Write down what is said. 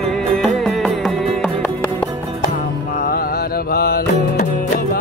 আমার ভালো।